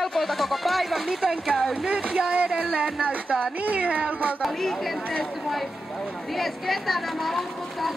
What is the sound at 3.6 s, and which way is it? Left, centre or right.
Speech, right.